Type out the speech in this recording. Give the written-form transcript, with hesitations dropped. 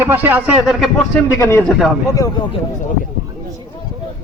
পাশে আছে, এদেরকে পশ্চিম দিকে নিয়ে যেতে হবে। Okay okay okay okay sir, okay.